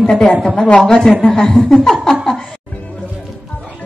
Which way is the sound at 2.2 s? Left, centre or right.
Centre.